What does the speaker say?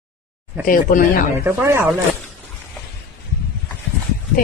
这个不能要了。这不要了。